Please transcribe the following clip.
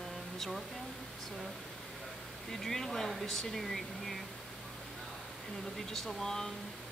mesorchium. So the adrenal gland will be sitting right in here, and it'll be just along